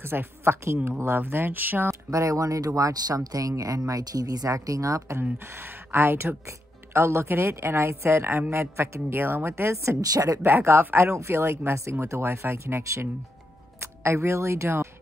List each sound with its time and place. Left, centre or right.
0.0 s speech: right
1.9 s speech: right
5.2 s speech: right
10.1 s speech: right
10.4 s speech: right